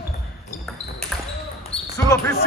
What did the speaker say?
Super, pisse.